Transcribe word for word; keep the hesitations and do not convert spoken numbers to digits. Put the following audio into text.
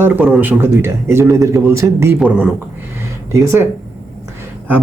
পরমাণু সংখ্যা দুইটা, এই জন্য এদেরকে বলছে দ্বিপরমাণুক, ঠিক আছে।